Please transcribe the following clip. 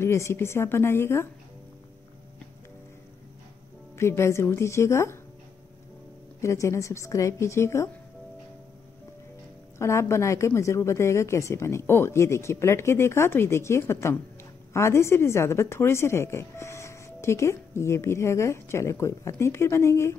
Recipe से आप बनाइएगा, फीडबैक ज़रूर दीजिएगा, मेरा चैनल सब्सक्राइब कीजिएगा और आप बना के मुझे ज़रूर बताइएगा कैसे बने। ओ ये देखिए, पलट के देखा तो ये देखिए ख़त्म, आधे से भी ज़्यादा, बस थोड़े से रह गए। ठीक है, ये भी रह गए, चले कोई बात नहीं, फिर बनेंगे।